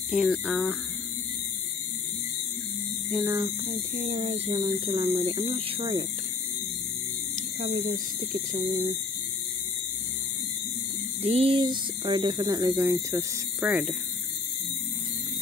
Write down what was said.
In a container as well until I'm ready. I'm not sure yet. Probably just stick it somewhere. These are definitely going to spread.